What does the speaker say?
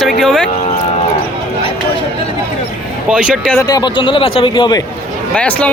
বিক্রি হবে 65,000 টাকা পর্যন্ত হলে বেচা বিক্রি হবে। ভাই আসসালাম।